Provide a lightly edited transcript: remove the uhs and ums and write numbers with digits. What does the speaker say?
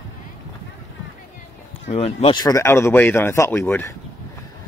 We went much further out of the way than I thought we would.